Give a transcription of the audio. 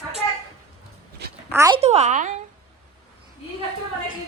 ಆಯ್ತು.